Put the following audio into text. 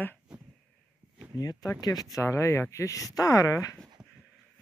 Nie takie wcale jakieś stare.